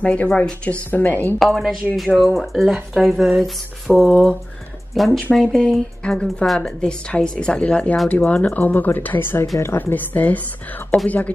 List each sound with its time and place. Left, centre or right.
0.0 s speech: centre
1.4 s speech: centre